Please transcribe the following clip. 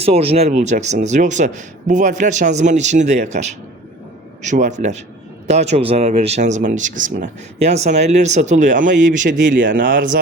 Orijinal bulacaksınız. Yoksa bu valfler şanzımanın içini de yakar. Şu valfler. Daha çok zarar verir şanzımanın iç kısmına. Yan sanayileri satılıyor ama iyi bir şey değil yani. Arıza.